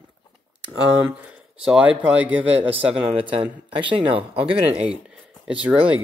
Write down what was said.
So I'd probably give it a 7 out of 10. Actually, no, I'll give it an 8. It's really